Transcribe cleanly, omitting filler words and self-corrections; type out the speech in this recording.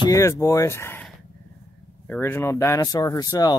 She is, boys. The original dinosaur herself.